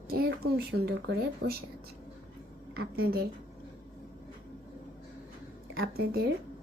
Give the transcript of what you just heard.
এরকম সুন্দর করে বসে আছে। আপনাদের আপনাদের।